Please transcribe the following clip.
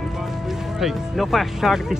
Hey, no flash photography.